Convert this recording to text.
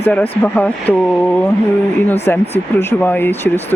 Зараз багато іноземців проживає через те,